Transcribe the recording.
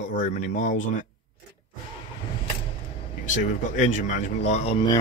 Not very many miles on it. You can see we've got the engine management light on now.